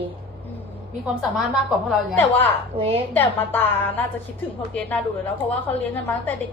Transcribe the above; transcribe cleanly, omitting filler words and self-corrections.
มีความสามารถมากกว่าพวกเราอีกนะ แต่ว่า เว้ย แต่มาตาน่าจะคิดถึงพ่อเกตน่าดูเลยแล้ว เพราะว่าเขาเลี้ยงกันมาตั้งแต่เ